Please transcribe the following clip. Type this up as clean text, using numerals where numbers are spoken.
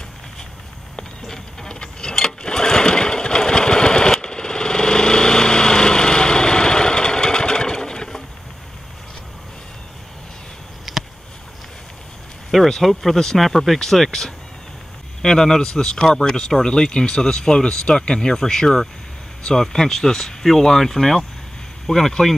There is hope for the Snapper Big Six. And I noticed this carburetor started leaking, so this float is stuck in here for sure. So I've pinched this fuel line for now. We're going to clean